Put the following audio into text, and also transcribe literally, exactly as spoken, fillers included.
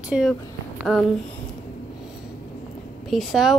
To. Um, peace out.